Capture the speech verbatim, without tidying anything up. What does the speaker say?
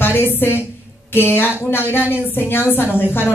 Parece que una gran enseñanza nos dejaron.